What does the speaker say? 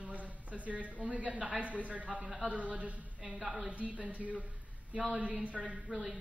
Wasn't so serious. But when we got into high school, we started talking about other religions and got really deep into theology and started really